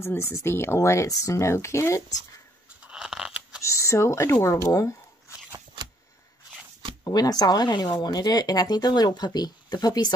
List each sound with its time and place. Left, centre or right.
0.0 s speech: left
0.7 s speech: left
2.9 s a sound: centre
3.6 s speech: left
7.1 s speech: left